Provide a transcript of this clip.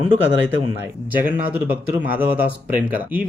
రెండు కథలు అయితే ఉన్నాయి. జగన్నాథుడు భక్తుడు మాధవదాస్ ప్రేమ్ కథ. ఈ